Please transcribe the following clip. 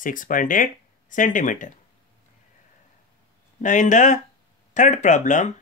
6.8 centimeter. Now in the third problem,